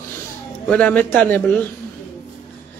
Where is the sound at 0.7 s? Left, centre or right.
Centre.